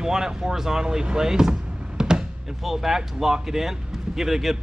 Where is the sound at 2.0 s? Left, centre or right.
Centre.